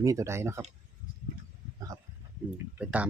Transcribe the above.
มีตัวใดเนาะครับ นะครับ ไปตาม